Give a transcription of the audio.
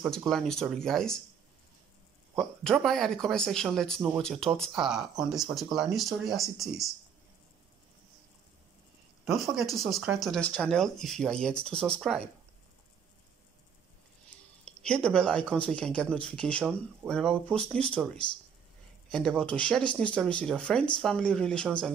Particular news story, guys? Well, drop by at the comment section. Let's know what your thoughts are on this particular news story as it is. Don't forget to subscribe to this channel if you are yet to subscribe. Hit the bell icon so you can get notification whenever we post new stories. Endeavor to share these new stories with your friends, family, relations, and